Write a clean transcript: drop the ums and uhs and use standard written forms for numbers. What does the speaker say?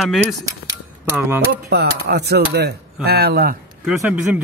Təmiz bağlanır. Hoppa, açıldı. Əla. Görürsən bizim.